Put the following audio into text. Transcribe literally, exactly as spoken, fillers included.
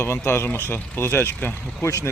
Вантажимо ще плужечка окучник.